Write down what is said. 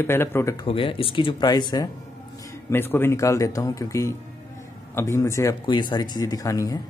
पहला प्रोडक्ट हो गया। इसकी जो प्राइस है मैं इसको भी निकाल देता हूँ क्योंकि अभी मुझे आपको ये सारी चीज़ें दिखानी है।